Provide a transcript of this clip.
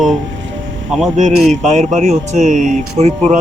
আমাদের এই ভাইয়ের বাড়ি হচ্ছে এই ফরিদপুর।